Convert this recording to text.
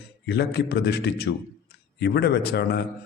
ഇളക്കി പ്രതിഷ്ഠിച്ചു. ഇവിടെ വച്ചാണ്.